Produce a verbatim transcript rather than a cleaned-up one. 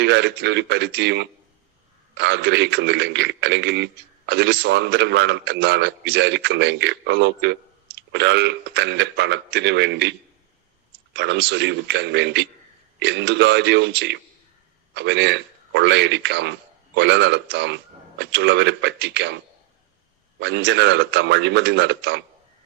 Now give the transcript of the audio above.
കാര്യത്തിൽ ഒരു പരിധിയും ആഗ്രഹിക്കുന്നില്ലെങ്കിൽ, അല്ലെങ്കിൽ അതിൽ സ്വാതന്ത്ര്യം വേണം എന്നാണ് വിചാരിക്കുന്നതെങ്കിൽ, നോക്ക്, ഒരാൾ തന്റെ പണത്തിന് വേണ്ടി, പണം സ്വരൂപിക്കാൻ വേണ്ടി എന്തു കാര്യവും ചെയ്യും. അവന് കൊള്ളയടിക്കാം, കൊല നടത്താം, മറ്റുള്ളവരെ പറ്റിക്കാം, വഞ്ചന നടത്താം, അഴിമതി നടത്താം.